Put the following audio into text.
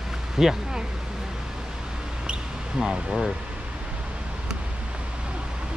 Yeah. My word.